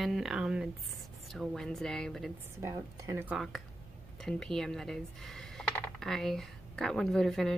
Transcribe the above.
And it's still Wednesday, but it's about 10 o'clock, 10 p.m. that is. I got one Photofinish.